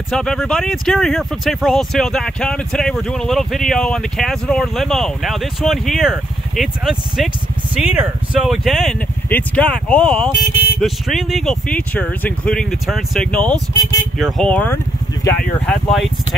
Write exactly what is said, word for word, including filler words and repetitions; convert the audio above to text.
What's up, everybody? It's Gary here from Safer Wholesale dot com, and today we're doing a little video on the Cazador Limo. Now this one here, it's a six-seater. So again, it's got all the street legal features, including the turn signals, your horn, you've got your headlights,